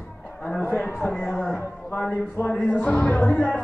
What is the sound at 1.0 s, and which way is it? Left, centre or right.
A man's voice, centre.